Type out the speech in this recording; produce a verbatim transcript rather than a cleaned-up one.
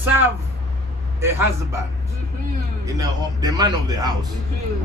Serve a husband in a home, the man of the house.